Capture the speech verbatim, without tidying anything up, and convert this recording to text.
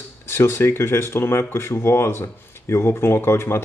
Se eu sei que eu já estou numa época chuvosa e eu vou para um local de mata